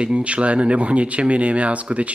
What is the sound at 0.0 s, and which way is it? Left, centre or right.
Speech, right.